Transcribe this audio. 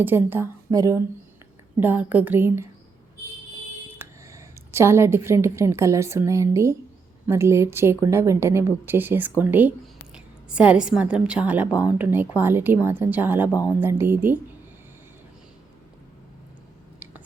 Magenta, maroon, dark green, చాలా different different colours ఉన్నాయండి. మరి లేట్ చేయకుండా వెంటనే బుక్ చేసేసుకోండి. శారీస్ మాత్రం చాలా బాగుంటున్నాయి. క్వాలిటీ మాత్రం చాలా బాగుందండి ఇది.